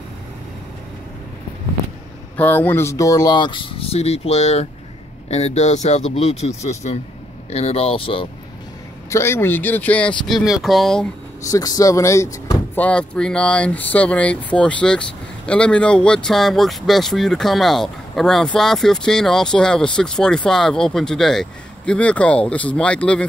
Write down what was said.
Power windows, door locks, CD player, and it does have the Bluetooth system in it also. Tell you, when you get a chance, give me a call, 678-539-7846, and let me know what time works best for you to come out. Around 5:15, I also have a 6:45 open today. Give me a call. This is Mike Living.